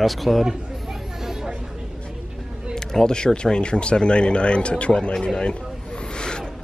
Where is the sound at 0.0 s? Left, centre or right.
Centre.